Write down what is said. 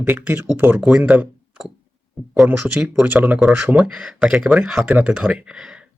ব্যক্তির উপর গোয়েন্দা কর্মসূচি পরিচালনা করার সময় তাকে একেবারে হাতে নাতে ধরে।